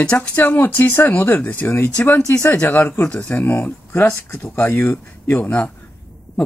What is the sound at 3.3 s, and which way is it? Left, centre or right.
Speech, left.